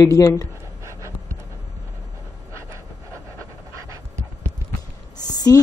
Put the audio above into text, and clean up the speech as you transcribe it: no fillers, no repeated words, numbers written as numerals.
Gradient. C।